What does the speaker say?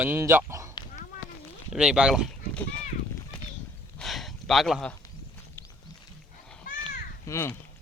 கொஞ்சம் எப்படி பார்க்கலாம் பார்க்கலாம். ம்.